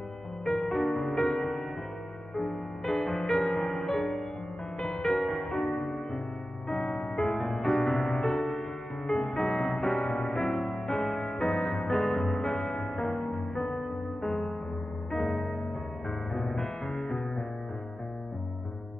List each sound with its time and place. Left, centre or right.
0.5 s music: centre
5.0 s music: centre